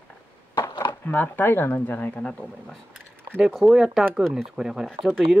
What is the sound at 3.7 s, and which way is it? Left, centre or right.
Speech, centre.